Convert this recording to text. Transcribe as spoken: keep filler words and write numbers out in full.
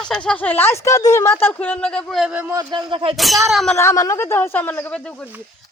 শাশাইল আজকে দিহি মাতাল খুঁড়ের নগে বয়ে বয়ে মদ গাঞ্জা খাইতেছে, আর আমার আমার নগে তো হয়েছে, আমার নগে বেদেও করছি।